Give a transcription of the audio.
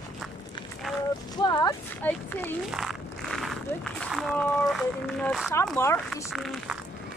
But I think it is more in summer is.